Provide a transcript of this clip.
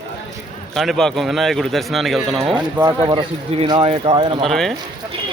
కాణిపాకం వినాయకుడి దర్శనానికి వెళ్తున్నాము. కాణిపాక వరసిద్ధి వినాయకాయ నమః. అందరమే.